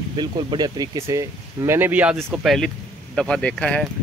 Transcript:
बिल्कुल बढ़िया तरीके से। मैंने भी आज इसको पहली दफ़ा देखा है।